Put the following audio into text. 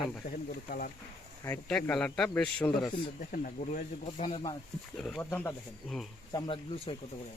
দেখেন গরু কালার, হাইটটা কালারটা বেশ সুন্দর আছে। সুন্দর। দেখেন না গরু, এই যে গর্ধনের গর্ধনটা দেখেন, চামড়া লুজ হয় কত বড়।